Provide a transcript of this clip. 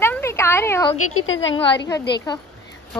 एकदम बेकार है, होगे किथे संगवारी हो, देखो।